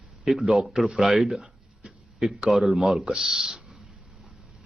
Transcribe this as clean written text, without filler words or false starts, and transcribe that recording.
اک ڈاکٹر فرائیڈ، اک کارل مارکس۔